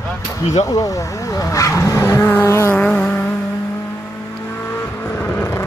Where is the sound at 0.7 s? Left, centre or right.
Left.